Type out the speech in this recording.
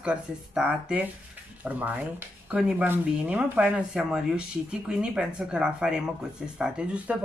Scorsa estate, ormai, con i bambini, ma poi non siamo riusciti, quindi penso che la faremo quest'estate, giusto.